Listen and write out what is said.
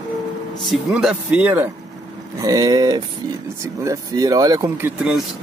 Segunda-feira. É, filho, segunda-feira. Olha como que o trânsito.